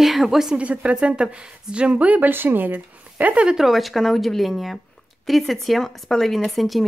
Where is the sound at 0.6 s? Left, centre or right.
Right.